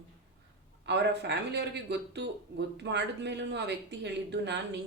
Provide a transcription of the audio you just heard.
ಅವರ ಫ್ಯಾಮಿಲಿಯವ್ರಿಗೆ ಗೊತ್ತು ಮಾಡಿದ್ಮೇಲೂ ಆ ವ್ಯಕ್ತಿ ಹೇಳಿದ್ದು, ನಾನು ನಿನ್ನ.